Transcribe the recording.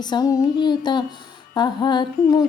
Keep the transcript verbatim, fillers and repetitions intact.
సంయుత అహర్ము.